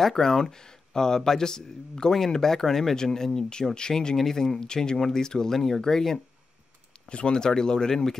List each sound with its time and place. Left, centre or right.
0.0 s speech: centre
7.1 s speech: left